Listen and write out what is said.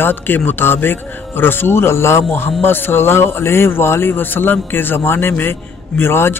के मुताबिक रसूल अल्लाह मोहम्मद सल्लल्लाहु अलैहि वसल्लम के ज़माने में मिराज।